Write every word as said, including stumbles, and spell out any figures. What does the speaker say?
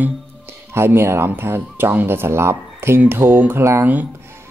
ហើយមានអារម្មណ៍ថាចង់តែស្លាប់ ធីងធោងខ្លាំង។